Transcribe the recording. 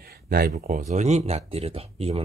内部構造になっているというもの。